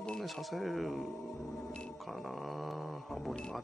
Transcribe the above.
ドね、させれるかな。ハボリも。あ、